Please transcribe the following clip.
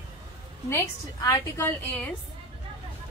Next article is.